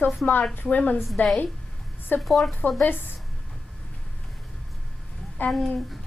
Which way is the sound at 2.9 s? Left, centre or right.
Left.